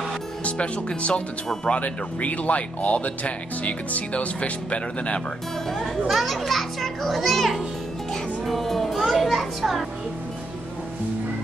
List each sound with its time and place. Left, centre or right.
0.4 s speech: left
1.8 s speech: left
6.0 s a child's voice: centre